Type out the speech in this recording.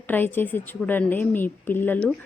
Try చేసి చూడండి, మీ పిల్లలు.